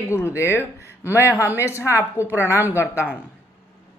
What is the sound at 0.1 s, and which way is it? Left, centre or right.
Speech, left.